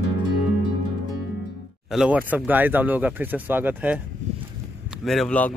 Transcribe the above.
Hello what's up guys, आप लोगों का फिर से स्वागत है मेरे व्लॉग।